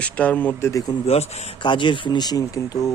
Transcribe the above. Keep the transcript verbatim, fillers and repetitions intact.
ড্রেসটার মধ্যে দেখুন ভিউয়ার্স, কাজের ফিনিশিং কিন্তু।